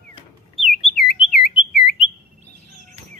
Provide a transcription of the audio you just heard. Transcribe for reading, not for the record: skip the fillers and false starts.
(no speech)